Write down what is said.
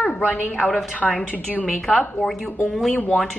Running out of time to do makeup or you only want to